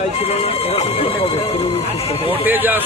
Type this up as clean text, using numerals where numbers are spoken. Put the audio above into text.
ছিল না, এরকম খবর তৃণমূল সূত্রে। কোর্টে যা।